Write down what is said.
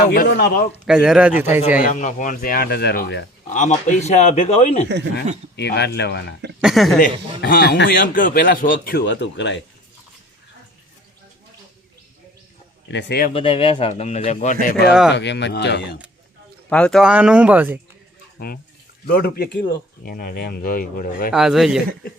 કિલોના ભાવ. કઈ હરાજી થાય છે અહીંયા. ગ્રામનો ફોન છે 8000 રૂપિયા. આમાં પૈસા ભેગા હોય ને. હે? એ કાઢ લેવાના. લે, હા, હું એમ કહ્યું પેલા શોખ્યું હતું કરાય. એટલે છે બધા વેસાવ તમને જે ગોઠે ભાવ કયો કે એમ જ કયો. હા, એમ. ભાવ તો આનો શું ભાવ છે? હમ? 1.5 રૂપિયા કિલો. એનો રેમ જોવી પડે ભાઈ. આ જોઈ લે.